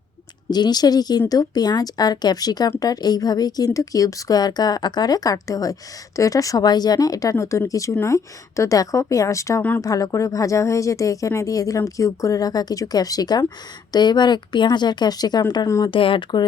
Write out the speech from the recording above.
জিনিসেরই কিন্তু পেঁয়াজ আর ক্যাপসিকামটার এইভাবেই কিন্তু কিউব স্কোয়ার আকারে কাটতে হয়। তো এটা সবাই জানে, এটা নতুন কিছু নয়। তো দেখো পেঁয়াজটা আমার ভালো করে ভাজা হয়ে যেতে এখানে দিয়ে দিলাম কিউব করে রাখা কিছু ক্যাপসিকাম। তো এবারে পেঁয়াজ আর ক্যাপসিকামটার মধ্যে অ্যাড করে।